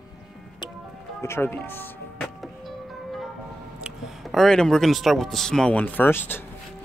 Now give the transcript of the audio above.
which are these. Alright, and we're going to start with the small one first.